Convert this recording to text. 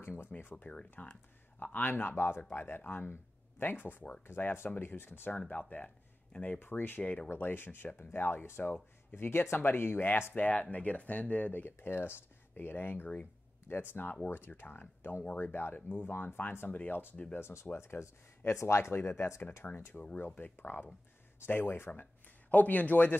With me for a period of time. I'm not bothered by that. I'm thankful for it because I have somebody who's concerned about that and they appreciate a relationship and value. So if you get somebody you ask that and they get offended, they get pissed, they get angry, that's not worth your time. Don't worry about it. Move on. Find somebody else to do business with because it's likely that that's going to turn into a real big problem. Stay away from it. Hope you enjoyed this.